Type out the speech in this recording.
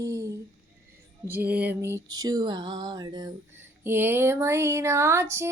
జయమిచ్చువాడవు ఏమైనా.